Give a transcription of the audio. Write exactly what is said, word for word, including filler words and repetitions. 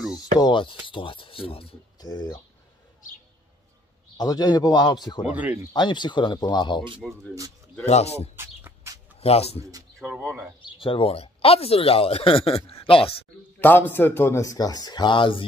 Sto let, sto let, sto let. Ty jo. A to ti ani nepomáhal psychodan. Modřín. Ani psychodan nepomáhal. Modřín. Krásný. Krásný. Červené. Červené. A ty se dodále. Nás. Tam se to dneska schází.